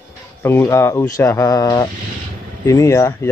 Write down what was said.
Usaha ini ya.